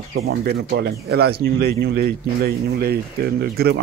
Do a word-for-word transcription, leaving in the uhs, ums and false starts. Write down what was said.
Que mu am benn problème. El Hadj, ñu ngi lay ñu ngi lay ñu ngi lay ñu ngi lay gërëm.